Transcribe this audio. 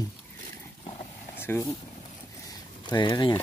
Sướng. Phê đó cả nhà.